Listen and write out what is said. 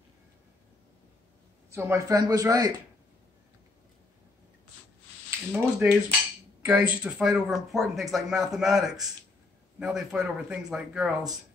So my friend was right. In those days, guys used to fight over important things like mathematics. Now they fight over things like girls.